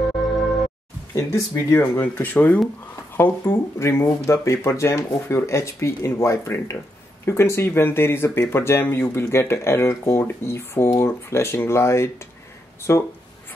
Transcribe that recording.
In this video I'm going to show you how to remove the paper jam of your HP Envy printer. You can see when there is a paper jam you will get error code E4, flashing light. So